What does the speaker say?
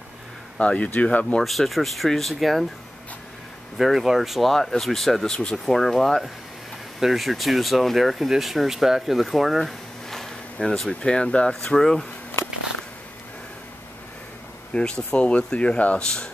You do have more citrus trees again. Very large lot. As we said, this was a corner lot. There's your two zoned air conditioners back in the corner. And as we pan back through, here's the full width of your house.